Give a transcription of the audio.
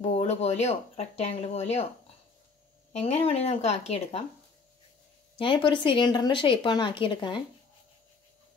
Ball പോലെയോ rectangle പോലെയോ എങ്ങനെ വേണമെങ്കിലും നമുക്ക് ആക്കിയെടുക്കാം. ഞാനിപ്പോൾ ഒരു സിലിണ്ടറിന്റെ ഷേപ്പാണ് ആക്കിയെടുക്കണേ.